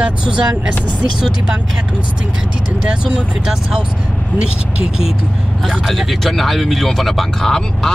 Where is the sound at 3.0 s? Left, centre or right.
Centre.